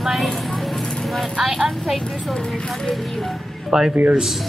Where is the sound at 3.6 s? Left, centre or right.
Centre.